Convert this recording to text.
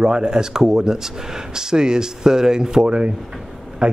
Write it as coordinates. C is 13, 14,